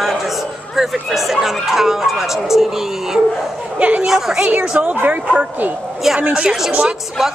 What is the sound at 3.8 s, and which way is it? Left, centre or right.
Speech, right.